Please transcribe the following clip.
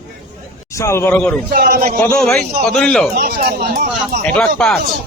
বিশাল বড় গরু। কত ভাই, কত নিল? 1,05,000।